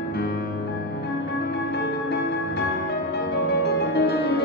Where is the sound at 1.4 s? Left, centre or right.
Left.